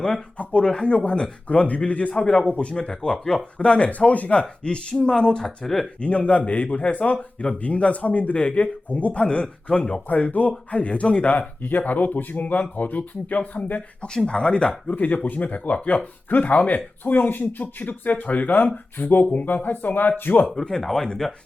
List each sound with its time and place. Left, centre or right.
0.6 s a man's voice: centre
3.6 s a man's voice: left
4.4 s a man's voice: left
5.6 s speech: centre
6.0 s a man's voice: left
9.2 s a man's voice: left
10.1 s a man's voice: left
14.3 s a man's voice: left
20.6 s speech: centre